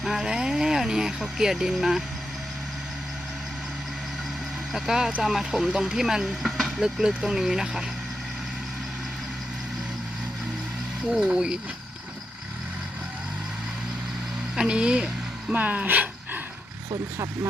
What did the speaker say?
มาแล้วเนี่ยเขาเกลี่ยดินมา แล้วก็จะมาถมตรงที่มันลึกๆตรงนี้นะคะ อุ้ย อันนี้มา คนขับมา